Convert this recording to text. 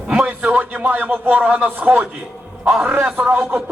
Ми сьогодні маємо ворога на сході, агресора окупанта.